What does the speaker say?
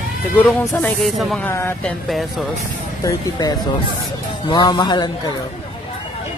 Siguro kung sanay kayo sa mga 10 pesos, 30 pesos, mamamahalan kayo.